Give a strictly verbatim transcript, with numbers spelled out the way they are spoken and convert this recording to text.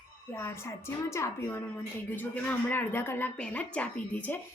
યાર, સાચેમાં ચા પીવાનું મન થઈ ગયું છે કે મેં હમણાં અડધા કલાક પહેલાં જ ચા પીધી છે.